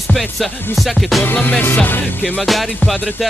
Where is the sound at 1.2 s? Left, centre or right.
Left.